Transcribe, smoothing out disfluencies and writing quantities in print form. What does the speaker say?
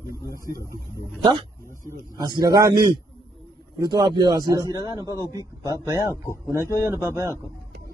Ni hasira tu kidogo. Ha? Hasira gani? Ulitoa wapi hiyo hasira? Hasira gani mpaka upige baba yako? Unajua hiyo ni baba yako.